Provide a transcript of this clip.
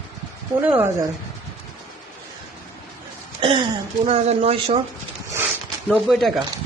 15,990 টাকা।